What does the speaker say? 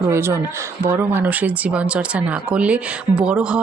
প্রয়োজন। বড় মানুষের জীবনচর্চা না করলে বড় হওয়া।